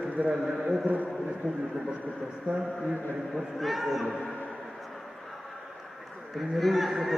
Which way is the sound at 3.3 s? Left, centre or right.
Centre.